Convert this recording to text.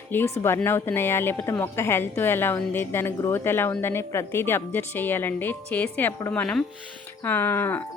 Leaves burn అవుతున్నాయా, లేకపోతే మొక్క హెల్త్ ఎలా ఉంది, దాని గ్రోత్ ఎలా ఉందని ప్రతిదీ అబ్జర్వ్ చేయాలండి. చేసి అప్పుడు మనం.